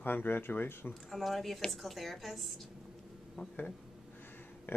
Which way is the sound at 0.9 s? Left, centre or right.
Centre.